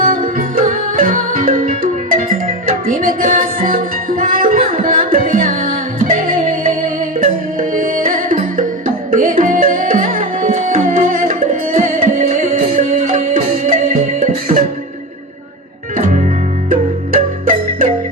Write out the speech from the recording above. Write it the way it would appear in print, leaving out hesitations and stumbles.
ဒီမကဆုံးကာရဝပါဖယားလေ။